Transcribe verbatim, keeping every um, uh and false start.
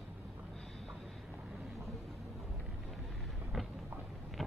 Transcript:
(no speech)